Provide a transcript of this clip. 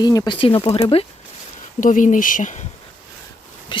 Постійно по гриби до війни ще.